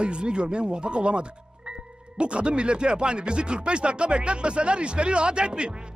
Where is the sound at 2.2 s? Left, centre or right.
Right.